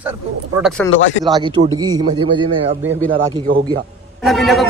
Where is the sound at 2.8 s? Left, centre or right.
Right.